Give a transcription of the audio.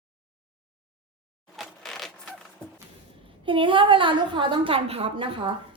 ทีนี้ถ้าเวลาลูกค้าต้องการพับนะคะ